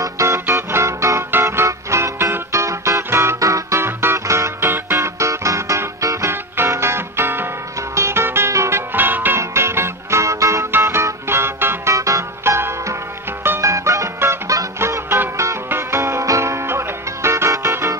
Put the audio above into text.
(no speech)